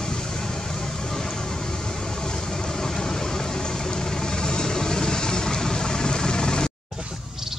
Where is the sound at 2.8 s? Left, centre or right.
Centre.